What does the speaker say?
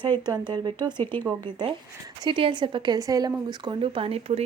ಇತ್ತು ಅಂತ ಹೇಳ್ಬಿಟ್ಟು ಸಿಟಿಗೆ ಹೋಗಿದ್ದೆ. ಸಿಟಿಯಲ್ಲಿ ಸ್ವಲ್ಪ ಕೆಲಸ ಎಲ್ಲ ಮುಗಿಸ್ಕೊಂಡು ಪಾನಿಪುರಿ.